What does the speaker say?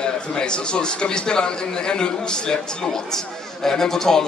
För mig så ska vi spela en ännu osläppt låt. Men på tal